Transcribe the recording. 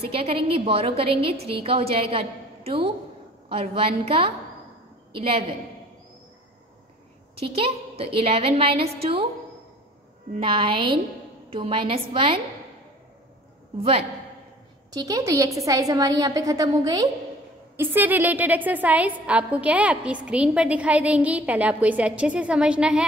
से क्या करेंगे, बोरो करेंगे। 3 का हो जाएगा 2 और 1 का 11। ठीक है, तो 11 minus 2 9, 2 minus 1 1। ठीक है, तो ये एक्सरसाइज हमारी यहाँ पे ख़त्म हो गई। इससे रिलेटेड एक्सरसाइज आपको क्या है, आपकी स्क्रीन पर दिखाई देंगी। पहले आपको इसे अच्छे से समझना है।